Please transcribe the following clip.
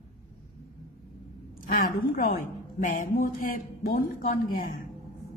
À đúng rồi, mẹ mua thêm 4 con gà.